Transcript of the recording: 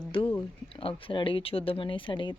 వద్దు, ఒకసారి అడిగి చూద్దాం అనేసి అడిగితే.